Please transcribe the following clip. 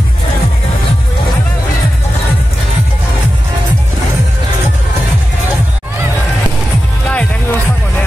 Light की व्यवस्था कोनी।